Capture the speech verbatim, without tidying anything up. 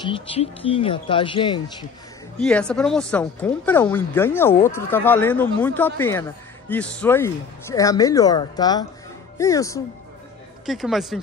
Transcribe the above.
Titiquinha, tá, gente? E essa promoção, compra um e ganha outro, tá valendo muito a pena. Isso aí, é a melhor, tá? É isso. O que que mais tem?